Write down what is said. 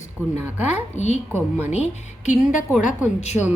చేసుకున్నాక ఈ కొమ్మని కింద కూడా కొంచెం.